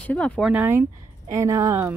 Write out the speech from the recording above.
She's about 4'9", and